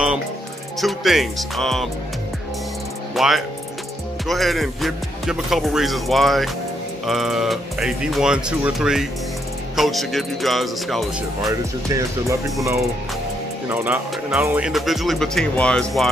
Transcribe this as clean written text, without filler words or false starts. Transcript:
Two things. Why? Go ahead and give a couple reasons why a D1, 2, or 3 coach should give you guys a scholarship. All right, it's your chance to let people know, you know, not only individually but team-wise, why.